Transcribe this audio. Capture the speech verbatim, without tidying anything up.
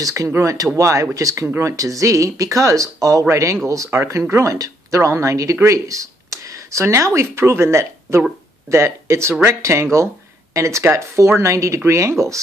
Is congruent to Y, which is congruent to Z, because all right angles are congruent. They're all ninety degrees. So now we've proven that the that it's a rectangle and it's got four ninety degree angles.